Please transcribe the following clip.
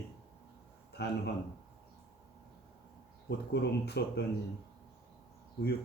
단헌. 옷고름 풀었더니 우유.